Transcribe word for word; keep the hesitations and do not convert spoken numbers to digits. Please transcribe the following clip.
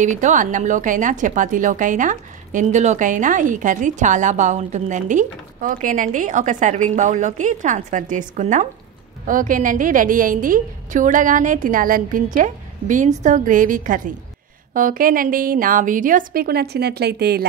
గ్రేవీతో అన్నంలోకైనా చపాతీలోకైనా ఎందులోకైనా ఈ కర్రీ చాలా బాగుంటుందండి. ఓకేనండి, ఒక సర్వింగ్ బౌల్లోకి ట్రాన్స్ఫర్ చేసుకుందాం. ఓకేనండి, రెడీ అయింది చూడగానే తినాలనిపించే బీన్స్తో గ్రేవీ కర్రీ. ఓకేనండి, నా వీడియోస్ మీకు నచ్చినట్లయితే.